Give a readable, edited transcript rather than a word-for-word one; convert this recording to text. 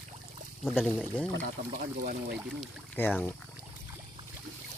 Madaling na yan. Patatambakan gawa ng widening. Kaya nga.